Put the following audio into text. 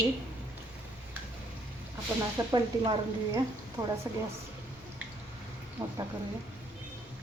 आपण असं पलटी मारून घेऊया, थोडासा गॅस मोठा करूया.